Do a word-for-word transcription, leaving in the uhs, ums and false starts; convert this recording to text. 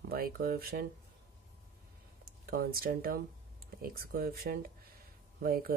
Y coefficient, constant term, x coefficient, y.